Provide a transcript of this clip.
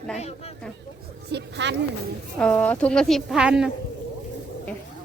นะ 10,000 อ๋อถุงละ10,000